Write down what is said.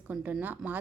కుంటున్నా.